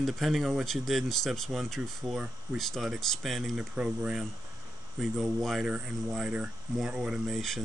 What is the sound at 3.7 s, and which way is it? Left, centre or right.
Speech, centre.